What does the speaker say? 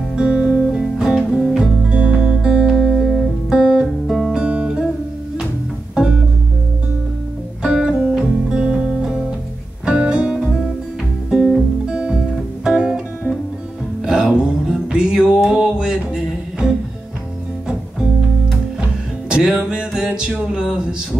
I wanna be your witness. Tell me that your love is for.